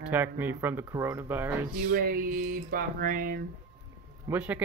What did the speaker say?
Protect me from the coronavirus. UAE, Bahrain. Wish I could.